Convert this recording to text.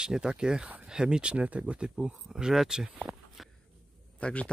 Właśnie takie chemiczne tego typu rzeczy. Także